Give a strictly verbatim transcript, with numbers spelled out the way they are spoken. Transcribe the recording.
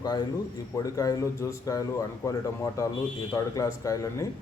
కాయలు, ఈ పొడికాయలు, జ్యూస్ కాయలు, అన్క్వాలిటీ టమోటాలు, ఈ థర్డ్ క్లాస్ కాయలన్నీ.